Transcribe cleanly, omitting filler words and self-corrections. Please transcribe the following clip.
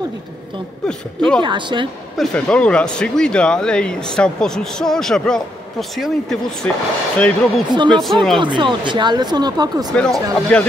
Di tutto. Perfetto. Mi piace. Perfetto, allora seguitela, lei sta un po' sul social, però prossimamente forse sarai proprio tu sono personalmente. Poco social, sono poco social. Però abbiate